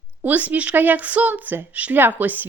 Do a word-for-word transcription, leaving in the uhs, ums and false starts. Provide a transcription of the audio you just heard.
Усмішка, як сонце, шлях освітлює.